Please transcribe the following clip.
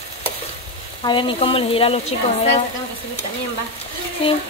A ver, ni cómo les irá a los chicos allá. Tengo que subir también, va. Sí.